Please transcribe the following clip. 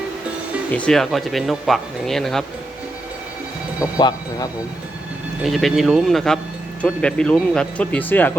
ผีเสื้อก็จะเป็นนกกวักอย่างเงี้ยนะครับ นกกวักนะครับผม นี่จะเป็นอีลุ้มนะครับ ชุดแบบอีลุ้มครับชุดผีเสื้อก็